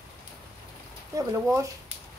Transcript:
Having a wash.